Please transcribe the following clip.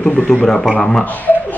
Itu butuh berapa lama?